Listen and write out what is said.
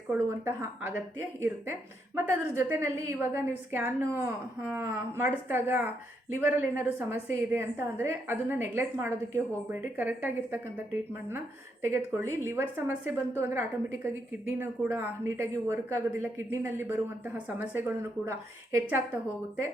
ಕೊಳ್ಳುವಂತಹ ಅಗತ್ಯ ಇರುತ್ತೆ. ಮತ್ತು ಅದ್ರ ಜೊತೆಯಲ್ಲಿ ಇವಾಗ ನೀವು ಸ್ಕ್ಯಾನು ಮಾಡಿಸಿದಾಗ ಲಿವರಲ್ಲಿ ಏನಾದ್ರು ಸಮಸ್ಯೆ ಇದೆ ಅಂತ ಅಂದರೆ ಅದನ್ನು ನೆಗ್ಲೆಕ್ಟ್ ಮಾಡೋದಕ್ಕೆ ಹೋಗಬೇಡಿ. ಕರೆಕ್ಟಾಗಿರ್ತಕ್ಕಂಥ ಟ್ರೀಟ್ಮೆಂಟ್ನ ತೆಗೆದುಕೊಳ್ಳಿ. ಲಿವರ್ ಸಮಸ್ಯೆ ಬಂತು ಅಂದರೆ ಆಟೋಮೆಟಿಕ್ಕಾಗಿ ಕಿಡ್ನಿನೂ ಕೂಡ ನೀಟಾಗಿ ವರ್ಕ್ ಆಗೋದಿಲ್ಲ. ಕಿಡ್ನಿನಲ್ಲಿ ಬರುವಂತಹ ಸಮಸ್ಯೆಗಳನ್ನು ಕೂಡ ಹೆಚ್ಚಾಗ್ತಾ ಹೋಗುತ್ತೆ.